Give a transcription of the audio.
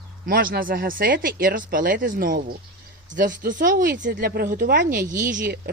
Можна загасити і розпалити знову. Застосовується для приготування їжі.